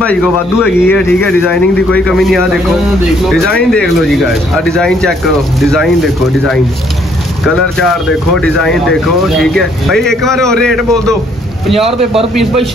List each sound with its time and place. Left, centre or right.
0.0 s speech: centre
11.7 s a man's voice: centre